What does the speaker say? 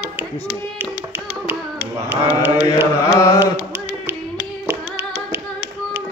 العار يا العار. وريني.